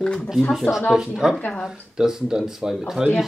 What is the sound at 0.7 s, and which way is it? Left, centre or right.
Speech, left.